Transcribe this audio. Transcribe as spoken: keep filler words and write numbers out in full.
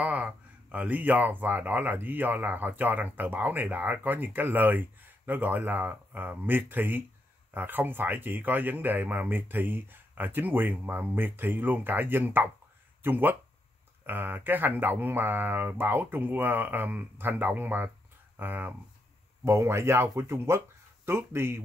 À, lý do, và đó là lý do là họ cho rằng tờ báo này đã có những cái lời nó gọi là à, miệt thị, à, không phải chỉ có vấn đề mà miệt thị à, chính quyền mà miệt thị luôn cả dân tộc Trung Quốc. À, cái hành động mà báo Trung à, hành động mà à, Bộ Ngoại giao của Trung Quốc tước đi.